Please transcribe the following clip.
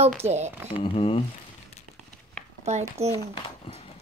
Broke it. But then.